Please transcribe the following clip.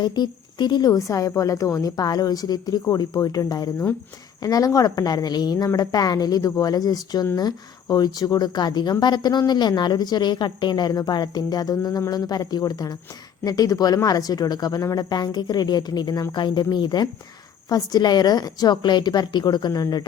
ഇത്തിരി ലൂസായ പോലെ തോന്നി, പാലൊഴിച്ചത് ഇത്തിരി കൂടിപ്പോയിട്ടുണ്ടായിരുന്നു. എന്നാലും കുഴപ്പമുണ്ടായിരുന്നില്ല. ഇനി നമ്മുടെ പാനിൽ ഇതുപോലെ ജസ്റ്റ് ഒന്ന് ഒഴിച്ചു കൊടുക്കുക. അധികം പരത്തണമൊന്നുമില്ല, എന്നാലൊരു ചെറിയ കട്ടയുണ്ടായിരുന്നു പഴത്തിന്റെ, അതൊന്ന് നമ്മളൊന്ന് പരത്തി കൊടുത്താണ്. എന്നിട്ട് ഇതുപോലെ മറച്ചിട്ട് കൊടുക്കുക. അപ്പോൾ നമ്മുടെ pan cake ready ആയിട്ടുണ്ടെങ്കിൽ നമുക്ക് അതിന്റെ മീതെ first layer chocolate പരട്ടി കൊടുക്കുന്നുണ്ട് കേട്ടോ.